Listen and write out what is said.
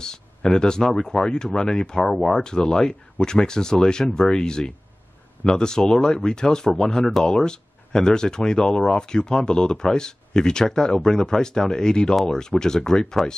And it does not require you to run any power wire to the light, which makes installation very easy. Now this solar light retails for $100, and there's a $20 off coupon below the price. If you check that, it'll bring the price down to $80, which is a great price.